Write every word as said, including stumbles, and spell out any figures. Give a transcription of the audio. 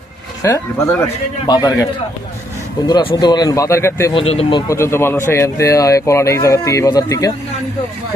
হ্যাঁ, বাজারঘাট। বাজারঘাট। বন্ধুরা, শুনতে পারেন, বাজারঘাট থেকে পর্যন্ত পর্যন্ত মানুষ এনতে কলা নেই এই জায়গা থেকে, এই বাজার থেকে।